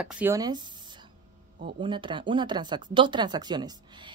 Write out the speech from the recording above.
Acciones o dos transacciones.